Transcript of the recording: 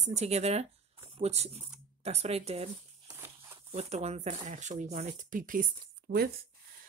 Together, which that's what I did with the ones that I actually wanted to be pieced with.